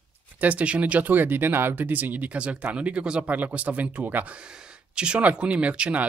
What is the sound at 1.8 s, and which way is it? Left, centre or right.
Speech, right.